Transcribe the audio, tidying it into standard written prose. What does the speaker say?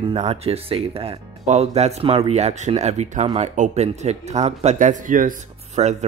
Not just say that. Well, that's my reaction every time I open TikTok, but that's just further.